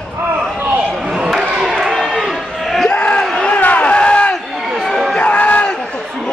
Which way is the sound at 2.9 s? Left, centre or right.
Centre.